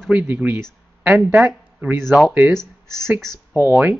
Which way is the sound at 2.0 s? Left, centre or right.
Centre.